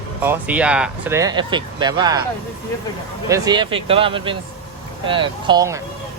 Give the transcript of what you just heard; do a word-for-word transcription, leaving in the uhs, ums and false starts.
อ๋อสีอ่าแสดงเอฟเฟกต์แบบว่า ใช่สีเอฟเฟกต์อะ เป็นสีเอฟเฟกต์แต่ว่ามันเป็นเอ่อทองอ่ะ